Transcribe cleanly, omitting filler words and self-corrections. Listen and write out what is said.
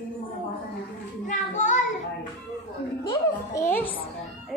This is.